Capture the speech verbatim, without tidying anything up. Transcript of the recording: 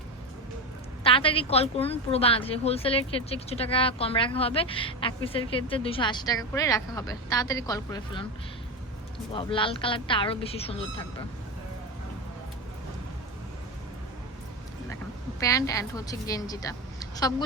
তাড়াতাড়ি কল করুন। পুরো বাংলাদেশে হোলসেলের ক্ষেত্রে কিছু টাকা কম রাখা হবে, এক পিসের ক্ষেত্রে দুশো আশি টাকা করে রাখা হবে। তাড়াতাড়ি কল করে ফেলুন। লাল কালারটা আরও বেশি সুন্দর থাকবে। দেখেন, প্যান্ট অ্যান্ড হচ্ছে গেঞ্জিটা সবগুলো।